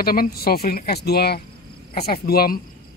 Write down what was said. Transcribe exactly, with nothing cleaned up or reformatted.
Teman, Sovereign S dua S F dua.